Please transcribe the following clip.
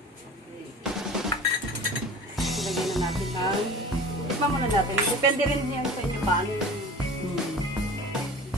Okay. Ilagay na natin ng, tikman muna natin. Depende rin yan sa inyo paano yung.